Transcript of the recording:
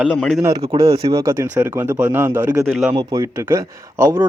நல்ல மனிதனாக இருக்க கூட சிவகார்த்திகேயன் சாருக்கு வந்து பார்த்தீங்கன்னா அந்த அருகதை இல்லாமல் போயிட்டுருக்கு. அவரோட.